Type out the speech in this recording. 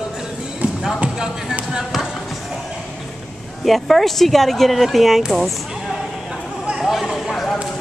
Yeah, first you got to get it at the ankles.